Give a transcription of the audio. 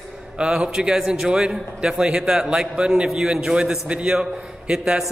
Hope you guys enjoyed. Definitely hit that like button if you enjoyed this video. Hit that